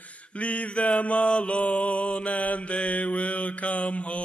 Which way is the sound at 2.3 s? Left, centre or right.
Left.